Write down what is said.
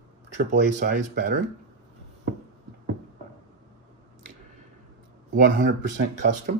AAA size battery. 100% custom.